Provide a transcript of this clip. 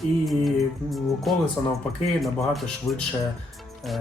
І колесо навпаки набагато швидше.